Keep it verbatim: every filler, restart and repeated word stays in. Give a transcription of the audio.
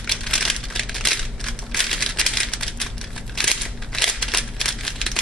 (no speech)